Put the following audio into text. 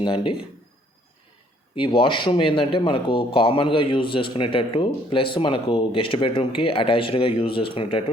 అండి. ఈ వాష్రూమ్ ఏంటంటే మనకు కామన్గా యూజ్ చేసుకునేటట్టు, ప్లస్ మనకు గెస్ట్ బెడ్రూమ్కి అటాచ్డ్గా యూజ్ చేసుకునేటట్టు.